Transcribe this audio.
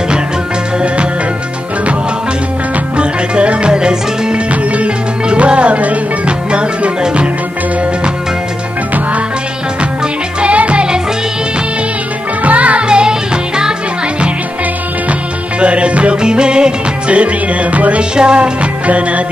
የዕንተይ። ልዋመይ ንዒ ተመለሲ፣ ልዋመይ ናፊቐ የዕንተይ። ፈረስ ለጒመ ጽዒነ ኮረሻ።